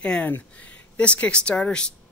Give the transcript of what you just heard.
And this Kickstarter